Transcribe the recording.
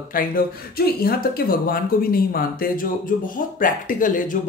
Kind of जो यहाँ तक कि भगवान को भी नहीं मानते, जो बहुत प्रैक्टिकल है, जो।